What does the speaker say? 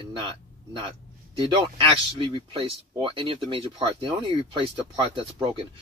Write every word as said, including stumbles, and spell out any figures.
And not, not, they don't actually replace or any of the major parts. They only replace the part that's broken.